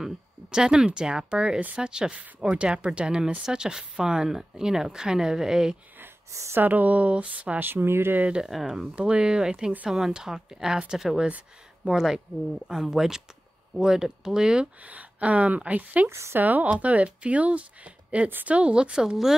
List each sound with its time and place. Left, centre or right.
0.0 s speech: centre
5.9 s a sound: right
6.7 s speech: right
7.5 s speech: right
8.5 s speech: centre
8.8 s speech: right
9.8 s speech: centre
11.2 s speech: right
12.0 s speech: centre
14.8 s speech: right